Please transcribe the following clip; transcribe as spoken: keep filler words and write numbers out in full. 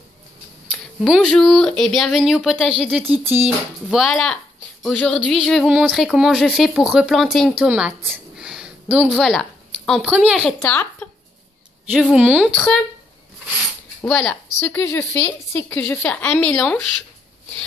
Bonjour et bienvenue au potager de Titi. Voilà, aujourd'hui je vais vous montrer comment je fais pour replanter une tomate. Donc voilà, en première étape, je vous montre. Voilà, ce que je fais, c'est que je fais un mélange.